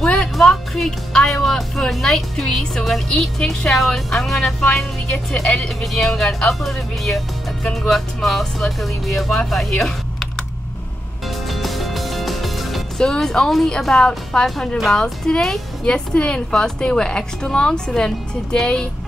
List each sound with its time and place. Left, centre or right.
0.4 s a woman's voice: centre
11.4 s music: centre
13.0 s a woman's voice: centre